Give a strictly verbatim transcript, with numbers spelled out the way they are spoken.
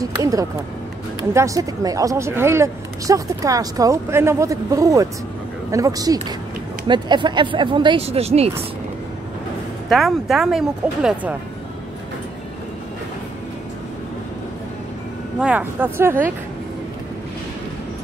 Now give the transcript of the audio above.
Indrukken. En daar zit ik mee. Als, als ik hele zachte kaas koop en dan word ik beroerd. En dan word ik ziek. Met, en, en, en van deze dus niet. Daar, daarmee moet ik opletten. Nou ja, dat zeg ik.